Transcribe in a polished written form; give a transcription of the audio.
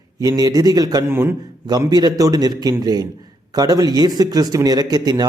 என் எதிரிகள் கண்முன் கம்பீரத்தோடு நிற்கின்றேன். கடவுள் இயேசு கிறிஸ்துவின் இரக்கத்தினால்.